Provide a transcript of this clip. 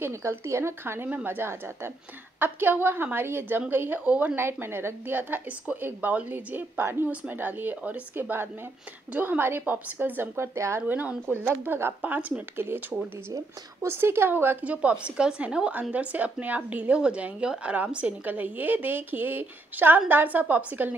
निकलती है ना, खाने में मज़ा आ जाता है। अब क्या हुआ, हमारी ये जम गई है, ओवरनाइट मैंने रख दिया था। इसको एक बाउल लीजिए, पानी उसमें डालिए और इसके बाद में जो हमारे पॉप्सिकल्स जमकर तैयार हुए ना, उनको लगभग आप 5 मिनट के लिए छोड़ दीजिए। उससे क्या होगा कि जो पॉप्सिकल्स हैं ना वो अंदर से अपने आप ढीले हो जाएंगे और आराम से निकल। ये देखिए शानदार सा पॉप्सिकल।